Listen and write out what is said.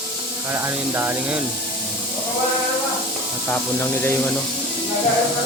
Kaya ano yung dali ngayon? Natapon lang nila yung ano.